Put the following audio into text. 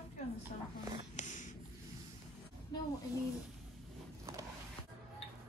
On the cell phone. No, I mean.